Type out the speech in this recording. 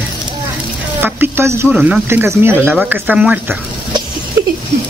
Papito, haz duro, no tengas miedo, la vaca está muerta.